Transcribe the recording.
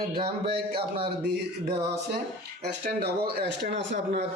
Drum brake আপনার দেওয়া আছে, stand, double stand আছে আপনার।